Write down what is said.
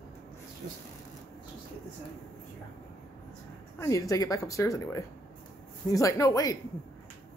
Let's just get this out of your way here. I need to take it back upstairs anyway. He's like, no, wait.